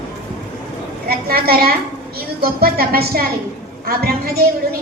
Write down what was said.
రత్నాకర, నీవు గొప్ప తపశ్శాలి. ఆ బ్రహ్మదేవుడు.